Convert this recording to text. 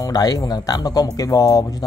Đẩy 1800 nó có một cái bo chúng ta.